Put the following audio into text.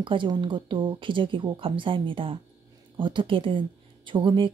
지금까지 온 것도 기적이고 감사입니다. 어떻게든 조금의